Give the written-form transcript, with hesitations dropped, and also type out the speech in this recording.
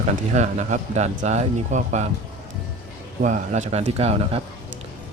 กาลที่ 5 นะครับ ด้านซ้ายมีข้อความ ว่ารัชกาลที่ 9 นะครับ